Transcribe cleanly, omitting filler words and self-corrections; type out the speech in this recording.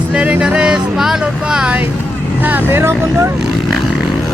Leading the race, followed by Pero Condor.